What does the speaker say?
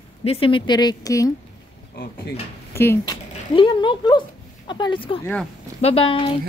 This cemetery King. Oh, King. King. Liam, no close. Apa, let's go. Yeah. Bye-bye.